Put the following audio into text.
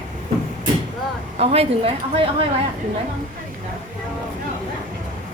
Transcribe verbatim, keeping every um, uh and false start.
เอาห้อยถึงไหมเอาห้อยเอาห้อยไว้อะถึงไหม